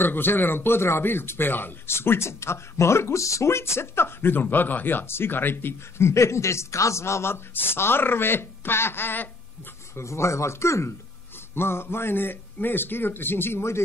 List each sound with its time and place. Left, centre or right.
0.0 s speech: left
9.9 s speech: left